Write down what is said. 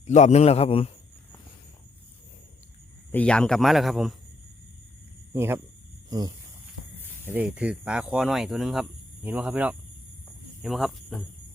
รอบนึงแล้วครับผม พยายามกลับมาแล้วครับผม นี่ครับ นี่ ได้ถือปลาคอน้อยตัวหนึงครับ เห็นไหมครับพี่น้อง เห็นไหมครับนั่น